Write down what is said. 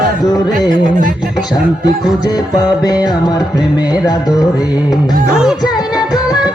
আদরে, শান্তি খুঁজে পাবে আমার প্রেমের আদরে। আমি চাই না তোমার।